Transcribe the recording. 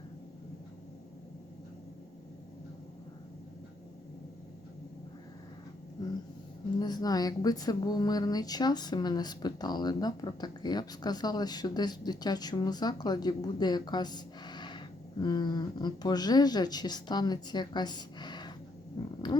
Не знаю, якби це був мирний час і мене спитали, да, про таке, я б сказала, що десь в дитячому закладі буде якась пожежа чи станеться якась. Ну,